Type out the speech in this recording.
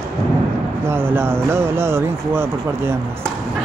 Lado a lado, lado a lado, bien jugada por parte de ambas.